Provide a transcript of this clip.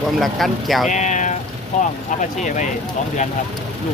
ความละขั้นแขว แม่ท้องอาปาเช่ไว้2 เดือนครับ